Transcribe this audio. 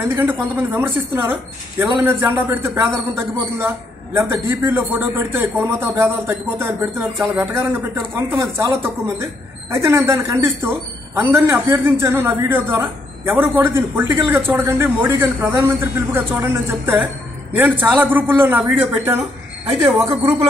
ఎందుకంటే కొంతమంది విమర్శిస్తున్నారు, ఇళ్ల మీద జెండా పెడితే పేదరికం తగ్గిపోతుందా, లేకపోతే డీపీలో ఫోటో పెడితే కులమత భేదాలు తగ్గిపోతాయని పెడుతున్నారు. చాలా వెటకారంగా పెట్టారు కొంతమంది, చాలా తక్కువ మంది. అయితే నేను దాన్ని ఖండిస్తూ అందరినీ అభ్యర్థించాను నా వీడియో ద్వారా, ఎవరు కూడా దీన్ని పొలిటికల్ గా చూడకండి, మోడీ గారిని ప్రధానమంత్రి పిలుపుగా చూడండి అని చెప్తే నేను చాలా గ్రూపుల్లో నా వీడియో పెట్టాను. అయితే ఒక గ్రూపులో